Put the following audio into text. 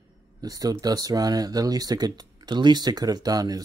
There's still dust around it. The least they could have done is